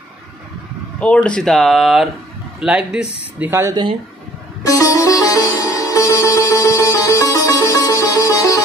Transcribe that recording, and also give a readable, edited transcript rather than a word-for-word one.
Old sitar like this दिखा देते हैं।